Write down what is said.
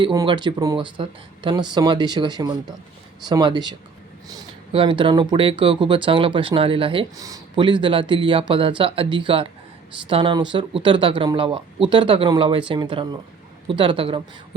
होमगार्डचे प्रमुख असतात त्यांना समादेशक असे म्हणतात, समादेशक. बघा मित्रांनो, पुढे एक खूपच चांगला प्रश्न आलेला आहे. पोलीस दलातील या पदाचा अधिकार स्थानानुसार उतरता क्रम लावा. उतरता क्रम लावायचा आहे मित्रांनो, उतरता क्रम.